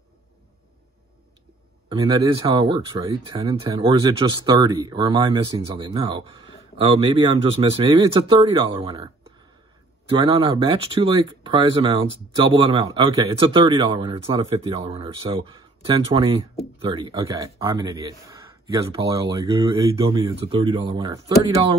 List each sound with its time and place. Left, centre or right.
1.9 s speech: centre
10.1 s speech: centre